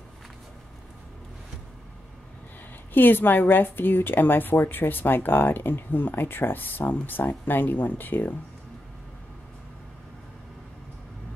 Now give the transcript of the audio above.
He is my refuge and my fortress, my God, in whom I trust. Psalm 91:2.